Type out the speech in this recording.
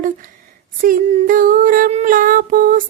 సింధూరంలా.